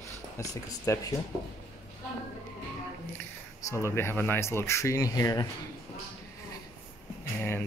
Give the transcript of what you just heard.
Let's take a step here. So look, they have a nice little tree in here. And